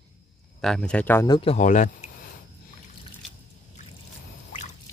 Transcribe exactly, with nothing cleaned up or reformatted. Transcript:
Đây, mình sẽ cho nước cho hồ lên.